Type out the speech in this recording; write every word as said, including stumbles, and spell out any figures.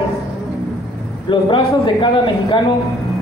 Los brazos de cada mexicano.